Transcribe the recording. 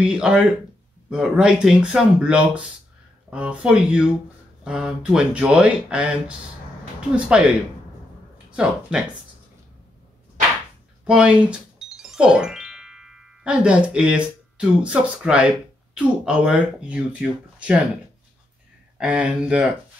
We are writing some blogs for you to enjoy and to inspire you. So, next. Point 4, and that is to subscribe to our YouTube channel. And